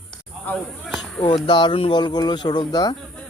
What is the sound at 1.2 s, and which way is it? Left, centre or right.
Speech, left.